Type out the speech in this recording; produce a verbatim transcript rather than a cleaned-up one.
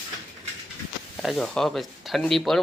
આ જો હવે ઠંડી પડવા.